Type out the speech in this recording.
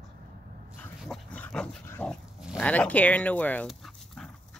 Not a care in the world.